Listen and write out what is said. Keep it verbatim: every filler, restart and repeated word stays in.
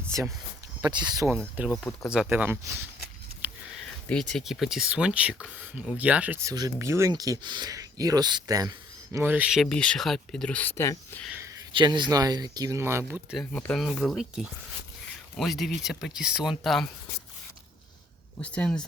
Патісони, треба підказати вам. Дивіться, який патісончик. В'яжеться вже біленький і росте. Може, ще більше хай підросте. Чи я не знаю, який він має бути. Напевно, великий. Ось дивіться, патісон там. Ось це я не